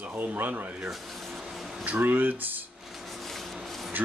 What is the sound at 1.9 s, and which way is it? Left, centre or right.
Speech, right.